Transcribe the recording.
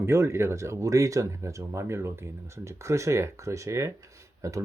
멸 이래가지고 abrasion 해가지고 마멸로 되어 있는 것은 이제 crusher에.